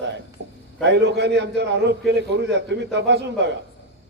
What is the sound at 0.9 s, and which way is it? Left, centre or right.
A man's voice, right.